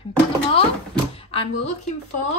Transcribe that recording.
And put them on, and we're looking for